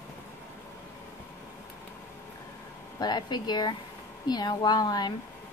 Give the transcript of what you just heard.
But I figure, you know, while I'm